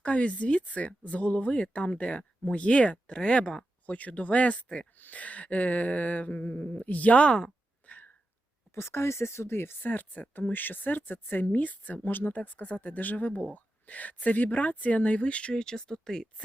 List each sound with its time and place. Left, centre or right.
0.0 s speech: left
3.8 s speech: left
7.9 s a sound: left
8.7 s speech: left
9.8 s speech: left
12.0 s speech: left
12.4 s speech: left
15.5 s speech: centre